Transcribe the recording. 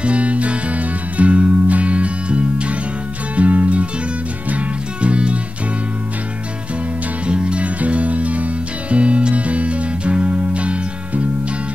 (no speech)